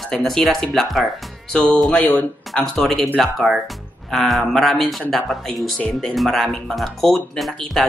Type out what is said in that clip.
Time nasira si Black Car. So ngayon, ang story kay Black Car, marami siyang dapat ayusin dahil maraming mga code na nakita.